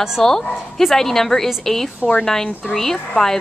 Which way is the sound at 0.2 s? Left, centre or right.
Centre.